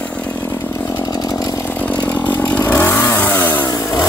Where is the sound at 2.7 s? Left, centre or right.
Left.